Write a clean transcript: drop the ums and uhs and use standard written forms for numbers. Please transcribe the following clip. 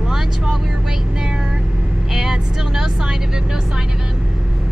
Lunch while we were waiting there, and still no sign of him, no sign of him.